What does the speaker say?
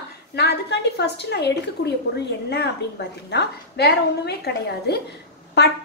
நான் அதுக்காண்டி ஃபஸ்ட்டு நான் எடுக்கக்கூடிய பொருள் என்ன அப்படின்னு பார்த்தீங்கன்னா வேற ஒன்றுமே கிடையாது, பட்டை.